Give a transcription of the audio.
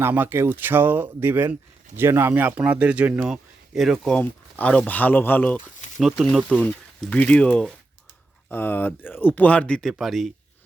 আমাকে উৎসাহ দিবেন যেন আমি আপনাদের জন্য এরকম আরও ভালো ভালো নতুন নতুন ভিডিও উপহার দিতে পারি।